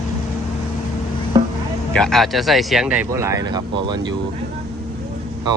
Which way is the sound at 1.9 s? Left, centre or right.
Centre.